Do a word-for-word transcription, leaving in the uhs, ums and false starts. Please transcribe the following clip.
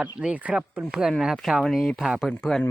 วัสดีครับเพื่อนๆนะครับเช้าวันนี้พาเพื่อนๆ